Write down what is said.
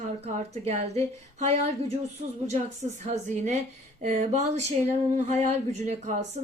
Kartı geldi. Hayal gücü uçsuz bucaksız hazine. Bazı şeyler onun hayal gücüne kalsın.